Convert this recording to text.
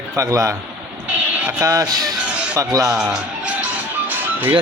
পাগলা, আকাশ পাগলা, ঠিক আছে।